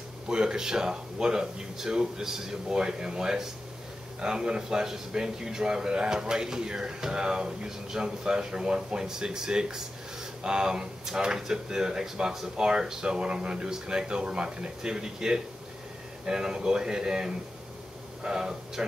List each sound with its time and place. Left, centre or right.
0.3 s speech: centre